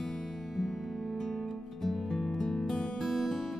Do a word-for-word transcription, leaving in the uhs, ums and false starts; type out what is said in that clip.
(no speech)